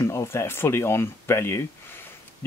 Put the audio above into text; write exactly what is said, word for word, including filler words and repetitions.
Of that fully on value.